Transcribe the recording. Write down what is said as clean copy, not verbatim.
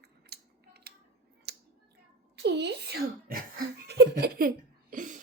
Isso.